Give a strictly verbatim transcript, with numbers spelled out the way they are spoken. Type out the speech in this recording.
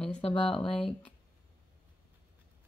It's about like.